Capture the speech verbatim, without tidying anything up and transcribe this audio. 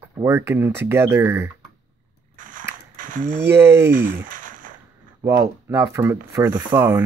Working together. Yay! Well, not from for the phone.